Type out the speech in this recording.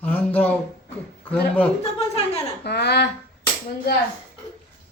आनंदराव करंबळ. तुमचं पण सांगा ना. हा, गुंजाळ.